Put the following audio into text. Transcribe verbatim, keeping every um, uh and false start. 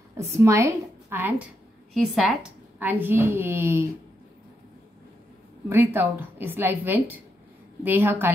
Smiled and he sat and he breathed out. His life went. They have.